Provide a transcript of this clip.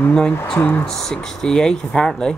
1968, apparently.